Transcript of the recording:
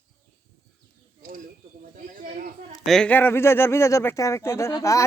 এই কারো বিজয় ধর, বিজয় ধর, ব্যাগটা, ব্যাগটা ধর।